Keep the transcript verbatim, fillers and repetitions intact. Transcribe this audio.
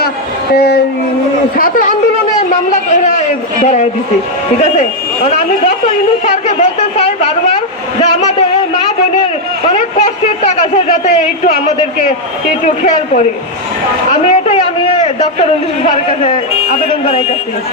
এই, ছাত্র আন্দোলনে মামলা করে ধরাই দিছে, ঠিক আছে। কারণ আমি ডক্টর ইউনূস স্যারকে বলতে চাই বারবার যে আমাদের এই মা বোনের অনেক কষ্টের টাকা, সে যাতে একটু আমাদেরকে একটু খেয়াল করে। আমি এটাই আমি ডক্টর ইউনূস স্যারের কাছে আবেদন জানাইতেছি।